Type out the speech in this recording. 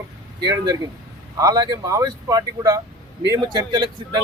చేయడం జరిగింది. అలాగే మావోయిస్ట్ పార్టీ కూడా మేము చర్చలకు సిద్ధంగా.